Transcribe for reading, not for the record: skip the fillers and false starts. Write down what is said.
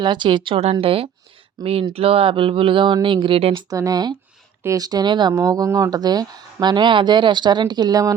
ఇలా చేసి చూడండి. మీ ఇంట్లో అవైలబుల్గా ఉన్న ఇంగ్రీడియంట్స్తోనే టేస్ట్ అనేది అమోఘంగా ఉంటుంది. మనమే అదే రెస్టారెంట్కి వెళ్ళాము.